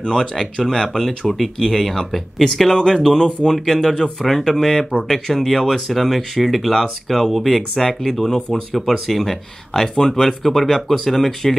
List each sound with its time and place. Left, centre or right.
0.0 s speech: left
0.4 s speech: left
1.9 s speech: centre